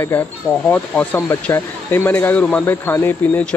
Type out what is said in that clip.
है, बहुत औसम बच्चा है। नहीं मैंने कहा कि रुमान भाई खाने पीने।